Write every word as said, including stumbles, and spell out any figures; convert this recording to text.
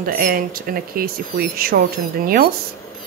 The end in a case if we shorten the nails.